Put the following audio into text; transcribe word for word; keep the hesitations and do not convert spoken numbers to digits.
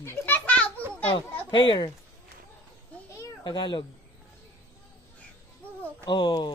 Oh, hair. Tagalog. Buhok. Oh.